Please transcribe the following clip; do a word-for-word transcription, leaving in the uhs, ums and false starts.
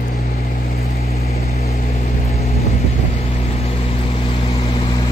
(no speech)